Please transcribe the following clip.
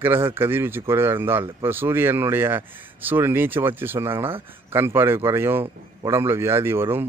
கிரக கதிர்வீச்சு குறைவாக இருந்தால், இப்போ சூரியன் நீச்சம் வச்சு சொன்னாங்கன்னா கண் பார்வை குறையும், உடம்புல வியாதி வரும்.